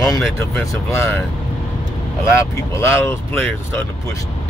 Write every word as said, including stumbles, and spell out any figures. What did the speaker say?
Along that defensive line, a lot of people, a lot of those players are starting to push.